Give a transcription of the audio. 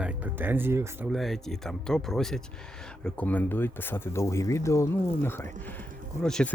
Навіть претензії вставляють і там то просять, рекомендують писати довгі відео, ну нехай. Коротше, це.